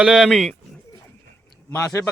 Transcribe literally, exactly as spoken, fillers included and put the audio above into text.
आलोय आम्ही मासे.